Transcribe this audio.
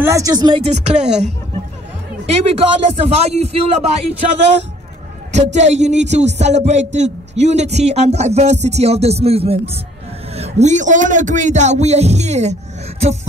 Let's just make this clear. Irregardless of how you feel about each other, today you need to celebrate the unity and diversity of this movement. We all agree that we are here to